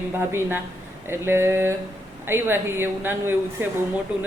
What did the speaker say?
ભાભીના, એટલે આવ્યા હી. એવું નાનું એવું છે, બહુ મોટું.